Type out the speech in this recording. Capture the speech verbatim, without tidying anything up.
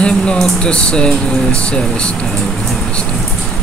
Have not share, share style, hair style.